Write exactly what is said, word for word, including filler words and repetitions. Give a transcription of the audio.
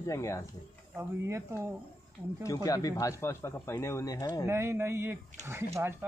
जाएंगे यहाँ से? अब ये तो उनके क्योंकि अभी भाजपा भाजपा का पहने उन्हें हैं। नहीं नहीं, ये कोई भाजपा।